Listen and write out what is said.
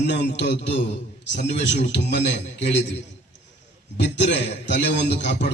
ಅನ್ನುವಂಥದ್ದು ಸನ್ನಿವೇಶಗಳು ತುಂಬಾನೇ ಕೇಳಿದ್ವಿ. ಬಿದ್ದರೆ ತಲೆ ಒಂದು ಕಾಪಾಡ್.